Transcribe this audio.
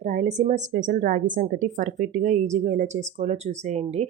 Rayalaseema special రాగి సంకటి పర్ఫెక్ట్గా ఈజీగా ఎలా చేసుకోవాలో చూసేయండి.